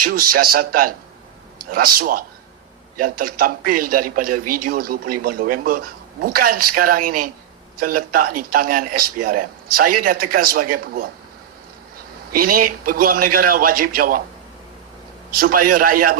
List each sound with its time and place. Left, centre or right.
0.0 s a man's voice: right
12.3 s a man's voice: right
15.3 s a man's voice: right